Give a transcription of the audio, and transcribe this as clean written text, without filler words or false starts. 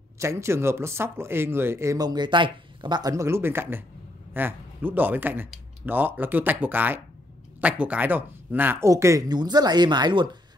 Tránh trường hợp nó sóc, nó ê người, ê mông, ê tay. Các bác ấn vào cái nút bên cạnh này, nút đỏ bên cạnh này. Đó, nó kêu tạch một cái, tạch một cái thôi là ok, nhún rất là êm ái luôn.